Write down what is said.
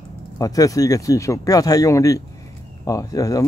啊，这是一个技术，不要太用力啊，就是。